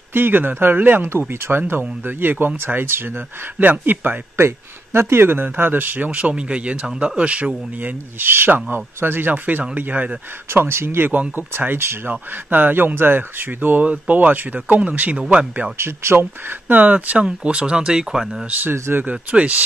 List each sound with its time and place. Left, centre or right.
0.1 s speech: right
3.5 s speech: right
6.0 s speech: right
8.2 s speech: right
10.5 s speech: right
11.1 s speech: right
11.5 s speech: right
15.8 s speech: right; by 18.4 s centre
18.6 s speech: right
19.0 s speech: right